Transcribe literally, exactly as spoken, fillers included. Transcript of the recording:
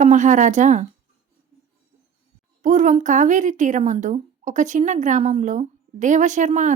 మహారాజా, పూర్వం కావేరీ తీరమందు ఒక చిన్న గ్రామంలో దేవశర్మ.